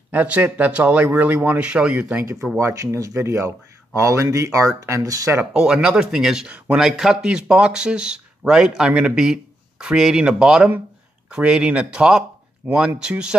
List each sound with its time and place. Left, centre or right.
0.1 s speech: centre
2.7 s speech: right
5.5 s speech: centre